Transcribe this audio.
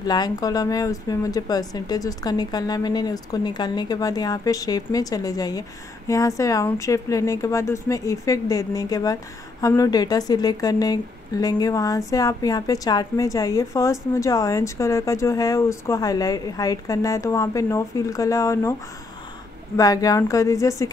Blank column है उसमें मुझे परसेंटेज उसका निकालना है। मैंने उसको निकालने के बाद यहाँ पे शेप में चले जाइए। यहाँ से राउंड शेप लेने के बाद उसमें इफेक्ट दे देने के बाद हम लोग डेटा सिलेक्ट करने लेंगे। वहाँ से आप यहाँ पे चार्ट में जाइए। फर्स्ट मुझे ऑरेंज कलर का जो है उसको हाइड करना है, तो वहाँ पे no fill colour और नो बैकग्राउंड कर दीजिए।